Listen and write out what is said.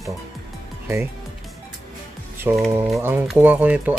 To. Okay? So, ang kuha ko nito.